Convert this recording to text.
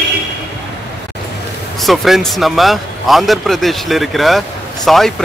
So friends, நம்ம ஆந்திர பிரதேஷில் இருக்கிற சாய்.